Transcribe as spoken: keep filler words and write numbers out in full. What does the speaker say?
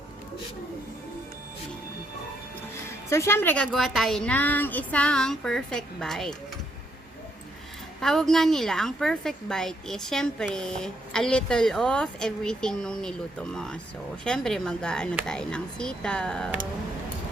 Ayan. So, syempre, gagawa tayo ng isang perfect bite. Tawag nga nila, ang perfect bite is, syempre, a little of everything nung niluto mo. So, syempre, mag-ano tayo ng sitaw.